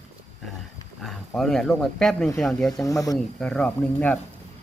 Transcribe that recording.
ขออนุญาตลงไปแป๊บหนึ่งพี่น้องเดี๋ยวจังมาเบิ่งอีกรอบหนึ่งนะครับ